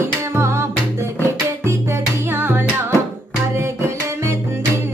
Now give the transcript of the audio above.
එනවා මතකෙට තිත තියාලා අරගල මැද්දෙන්.